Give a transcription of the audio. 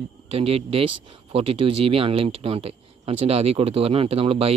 28 days 42 GB unlimited പറഞ്ഞിട്ട് കാണിച്ചിട്ട് അതിൽ കൊടുത്തു പറഞ്ഞാൽ എന്നിട്ട് നമ്മൾ ബൈ.